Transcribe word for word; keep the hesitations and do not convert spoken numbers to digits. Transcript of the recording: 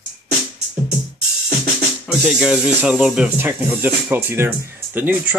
Okay guys, we just had a little bit of technical difficulty there. The new truck.